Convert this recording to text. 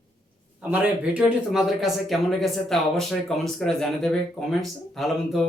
আমার এই ভিডিওটি তোমাদের কাছে কেমন লেগেছে তা অবশ্যই কমেন্টস করে জানিয়ে দেবে। কমেন্টস ভালো মন্দ।